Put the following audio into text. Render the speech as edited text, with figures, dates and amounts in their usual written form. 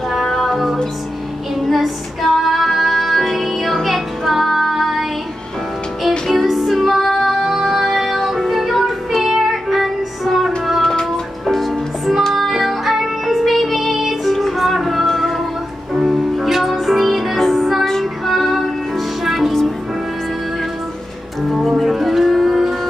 Clouds in the sky, you'll get by if you smile through your fear and sorrow. Smile and maybe tomorrow you'll see the sun come shining through for you.